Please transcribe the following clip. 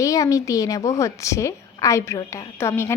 এই আমি দিয়ে নেব হচ্ছে আইব্রোটা। তো আমি এখানে।